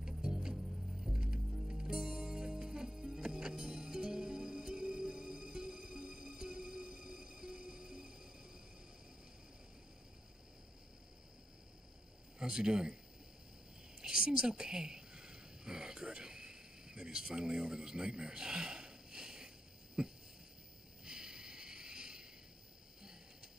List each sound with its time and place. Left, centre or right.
0.0 s music: right
0.6 s music: centre
1.7 s music: right
12.4 s speech: right
14.0 s a sound: right
17.2 s a man's voice: right
20.0 s a sound: right